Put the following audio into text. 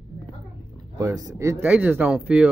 But they just don't feel.